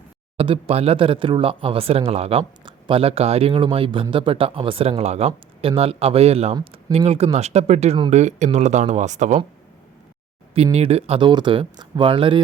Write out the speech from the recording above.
അത് പലതരത്തിലുള്ള അവസരങ്ങളാകാം, പല കാര്യങ്ങളുമായി ബന്ധപ്പെട്ട അവസരങ്ങളാകാം. എന്നാൽ അവയെല്ലാം നിങ്ങൾക്ക് നഷ്ടപ്പെട്ടിട്ടുണ്ട് എന്നുള്ളതാണ് വാസ്തവം. പിന്നീട് അതോർത്ത് വളരെ.